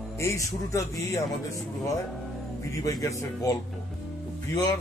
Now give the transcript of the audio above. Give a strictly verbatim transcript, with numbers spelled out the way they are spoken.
এই শুরুটা দিয়েই আমাদের শুরু হয় বিডি বাইকার্সের গল্প। ভিউয়ার।